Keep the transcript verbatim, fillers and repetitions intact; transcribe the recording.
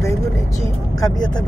Bem bonitinho, cabia até.